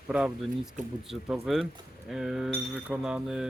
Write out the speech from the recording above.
Naprawdę niskobudżetowy, wykonany.